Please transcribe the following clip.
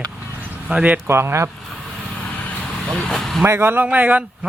มาเด็ดกล่องนะครับ ไม่ก่อนลองไม่ก่อน